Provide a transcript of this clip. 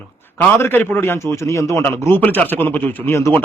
ഖാദർ കരിപ്പൂരോട് ഞാൻ ചോദിച്ചു, നീ എന്തുകൊണ്ടാണ് ഗ്രൂപ്പിൽ ചർച്ചയ്ക്ക് വന്നപ്പോൾ ചോദിച്ചു, നീ എന്തുകൊണ്ടാണ്?